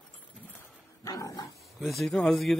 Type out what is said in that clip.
Gerçekten Aziz.